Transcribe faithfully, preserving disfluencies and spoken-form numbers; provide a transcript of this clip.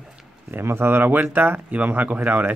Le hemos dado la vuelta y vamos a coger ahora.